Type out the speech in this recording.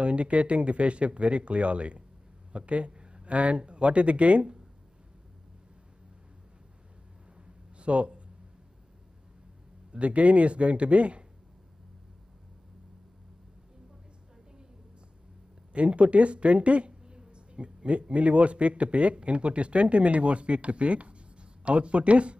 Indicating the phase shift very clearly. Okay. And what is the gain? So, the gain is going to be, input is 20 millivolts peak to peak, input is 20 millivolts peak to peak, output is